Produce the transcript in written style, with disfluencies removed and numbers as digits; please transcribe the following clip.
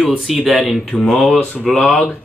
You will see that in tomorrow's vlog.